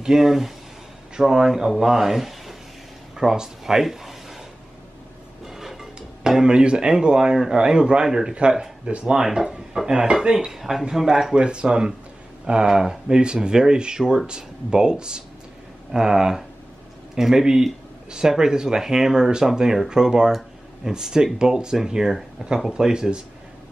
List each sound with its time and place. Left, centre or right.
0.0 s speech: centre
3.2 s a sound: centre
5.5 s a sound: centre
5.9 s music: centre
6.4 s a man's voice: right
10.3 s speech: centre
11.3 s a man's voice: right